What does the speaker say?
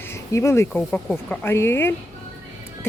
І велика упаковка Аріель.